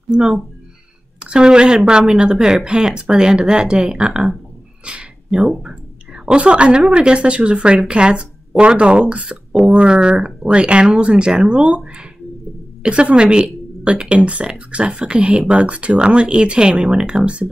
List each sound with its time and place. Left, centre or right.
0.1 s speech: centre